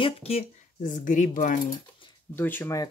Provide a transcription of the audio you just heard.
Креветки с грибами. Дочь моя.